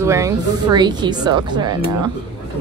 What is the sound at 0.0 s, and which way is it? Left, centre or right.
A woman's voice, centre.